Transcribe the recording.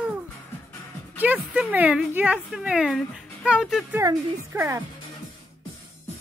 Just a minute, just a minute. How to turn this crap?